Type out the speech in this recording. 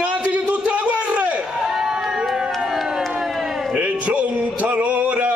Di tutte le guerre! È giunta l'ora.